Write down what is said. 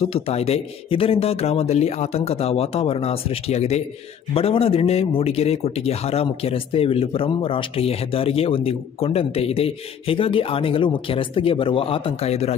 ಸುತ್ತುತ್ತಾ ಇದೆ. ಇದರಿಂದ ಗ್ರಾಮದಲ್ಲಿ ಆತಂಕದ ವಾತಾವರಣ ಸೃಷ್ಟಿಯಾಗಿದೆ. ಬಡವನದಿಣ್ಣೆ ಮೂಡಿಗೆರೆ ಕೊಟ್ಟಿಗೆಹಾರ ಮುಖ್ಯ ರಸ್ತೆ ವಿಲ್ಲುಪುರಂ ರಾಷ್ಟ್ರೀಯ ಹೆದ್ದಾರಿಗೆ ಹೊಂದಿಕೊಂಡಂತೆ ಇದೆ. ಹೀಗಾಗಿ ಆನೆಗಳು ಮುಖ್ಯ ರಸ್ತೆಗೆ ಬರುವ ಆತಂಕ ಎದುರಾಗಿದೆ.